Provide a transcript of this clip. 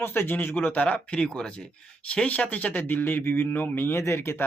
সমস্ত জিনিসগুলো তারা ফ্রি করেছে। সেই সাথে সাথে দিল্লির বিভিন্ন মেয়েদেরকে।